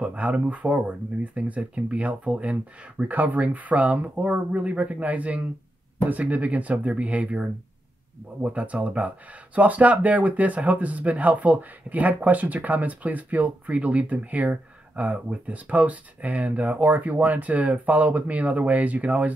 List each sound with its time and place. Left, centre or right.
0.0 s speech: right